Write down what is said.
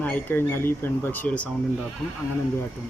ആയിക്കഴിഞ്ഞാൽ ഈ പെൺപക്ഷി ഒരു സൗണ്ട് ഉണ്ടാക്കും. അങ്ങനെ എന്ത് കാട്ടും?